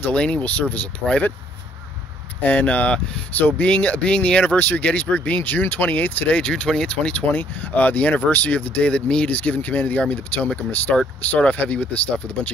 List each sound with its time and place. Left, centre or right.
0.0 s speech: left
2.4 s speech: left
4.6 s speech: left
6.3 s speech: left